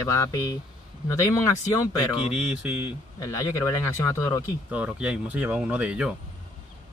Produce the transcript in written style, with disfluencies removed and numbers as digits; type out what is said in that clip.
Papi. No te vimos en acción, pero Take it easy. ¿Verdad? Yo quiero ver en acción a Todoroki. Todoroki ya mismo se lleva uno de ellos.